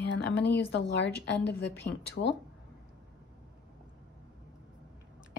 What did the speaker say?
And I'm gonna use the large end of the pink tool.